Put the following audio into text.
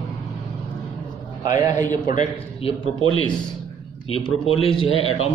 आया है ये प्रोडक्ट, ये प्रोपोलिस जो है।